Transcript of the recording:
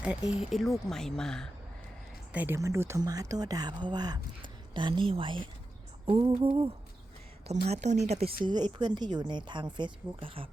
ไอ้ลูกใหม่มา แต่เดี๋ยวมาดู tomato ดาเพราะว่า ดานี่ไว้ โอ้ tomato นี้ดาไปซื้อไอ้เพื่อนที่อยู่ในทาง Facebook อะค่ะ